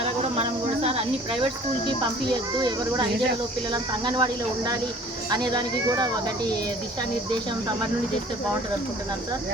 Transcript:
కూడా మనం కూడా సార్ అన్ని ప్రైవేట్ స్కూల్కి పంపించొద్దు, ఎవరు కూడా 5 ఏళ్లలో పిల్లలంతా అంగన్వాడీలో ఉండాలి అనే దానికి కూడా ఒకటి దిశానిర్దేశం తమరి నుండి చేస్తే బాగుంటుంది అనుకుంటున్నాను సార్.